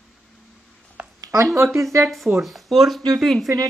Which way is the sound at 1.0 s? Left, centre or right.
Right.